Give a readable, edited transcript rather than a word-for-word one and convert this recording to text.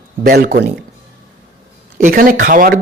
Balcony. এখানে খাওয়ার।